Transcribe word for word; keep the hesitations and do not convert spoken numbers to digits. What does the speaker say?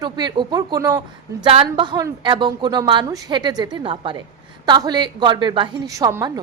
টুপির উপর কোনো যানবাহন এবং কোনো মানুষ হেঁটে যেতে না পারে, তাহলে গর্বের বাহিনীর সম্মান।